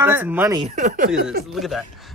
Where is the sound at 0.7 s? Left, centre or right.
Right.